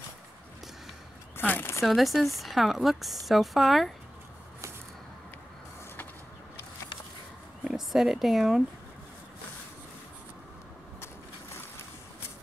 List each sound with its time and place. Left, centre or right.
1.3 s speech: left
1.9 s speech: centre
7.6 s speech: centre